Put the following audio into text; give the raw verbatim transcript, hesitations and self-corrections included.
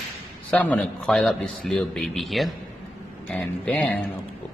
So I'm gonna coil up this little baby here, and then I'll put